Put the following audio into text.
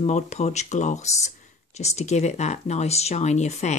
Mod Podge gloss just to give it that nice shiny effect.